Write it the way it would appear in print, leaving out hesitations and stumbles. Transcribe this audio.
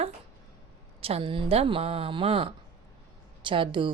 చందమామ. చదువు.